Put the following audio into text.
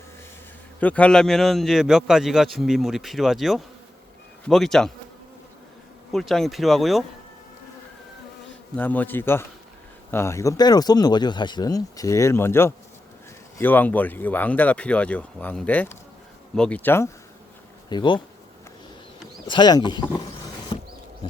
그렇게 하려면은 이제 몇 가지가 준비물이 필요하지요. 먹이장, 꿀장이 필요하고요. 나머지가 이건 빼놓을 수 없는 거죠. 사실은 제일 먼저 여왕벌, 이 왕대가 필요하죠. 왕대, 먹이장, 그리고 사양기.